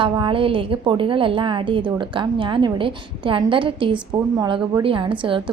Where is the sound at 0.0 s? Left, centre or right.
Right.